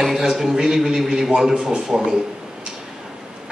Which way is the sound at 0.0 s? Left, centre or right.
Centre.